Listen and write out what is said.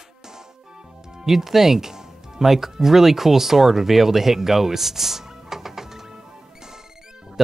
You'd think my really cool sword would be able to hit ghosts.